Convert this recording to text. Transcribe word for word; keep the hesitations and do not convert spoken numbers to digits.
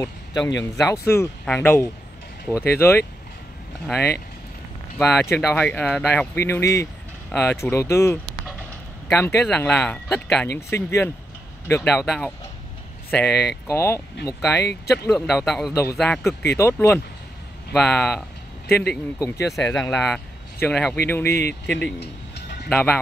Trong những giáo sư hàng đầu của thế giới. Đấy. Và trường đại học, Đại học VinUni, chủ đầu tư cam kết rằng là tất cả những sinh viên được đào tạo sẽ có một cái chất lượng đào tạo đầu ra cực kỳ tốt luôn. Và Thiên Định cũng chia sẻ rằng là trường đại học VinUni Thiên Định đào vào.